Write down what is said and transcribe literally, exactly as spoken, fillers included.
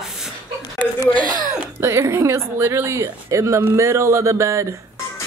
The earring is literally in the middle of the bed.